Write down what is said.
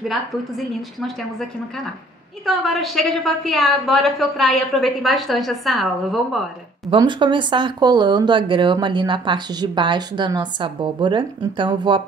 Gratuitos e lindos que nós temos aqui no canal. Então agora chega de papear, bora feltrar e aproveitem bastante essa aula. Vambora! Vamos começar colando a grama ali na parte de baixo da nossa abóbora. Então eu vou